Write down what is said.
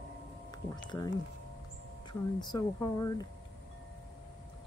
Poor thing. Trying so hard.